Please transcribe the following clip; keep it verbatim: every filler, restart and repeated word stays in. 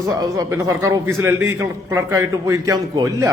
സ- സ- പിന്നെ സർക്കാർ ഓഫീസിൽ എൽ ഡി ക്ലർക്കായിട്ട് പോയി ഇരിക്കാൻ നിൽക്കുമോ? ഇല്ല.